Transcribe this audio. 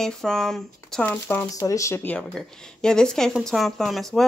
From Tom Thumb, so this should be over here. Yeah, this came from Tom Thumb as well.